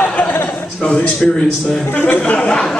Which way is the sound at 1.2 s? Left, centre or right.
Centre.